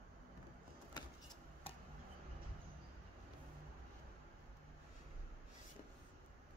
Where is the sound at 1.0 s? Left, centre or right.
Centre.